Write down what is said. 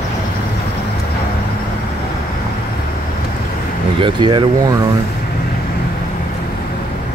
Gutsy had a warrant on him.